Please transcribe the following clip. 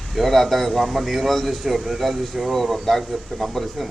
ఎవరు అర్థం అమ్మ న్యూరాలజిస్ట్ ఎవరో డాక్టర్ చెప్తే నంబర్ ఇస్తే.